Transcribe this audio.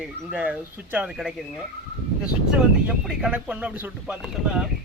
இந்த சுவிட்சானது கிடைக்குதுங்க. இந்த சுவிட்சை வந்து எப்படி கனெக்ட் பண்ணணும் அப்படின்னு சொல்லிட்டு பார்த்தீங்கன்னா,